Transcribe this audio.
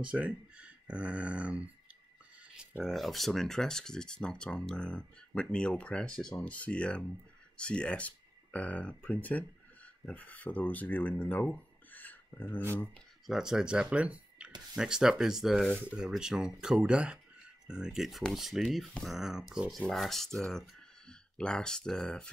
Say, of some interest, because it's not on McNeil Press, it's on CS Printing, for those of you in the know. So that's Led Zeppelin. Next up is the original Coda, gatefold sleeve. Of course, last